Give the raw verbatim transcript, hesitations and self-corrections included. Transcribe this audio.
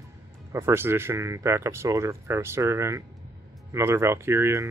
A first edition backup soldier, Pharaoh's Servant, another Valkyrian.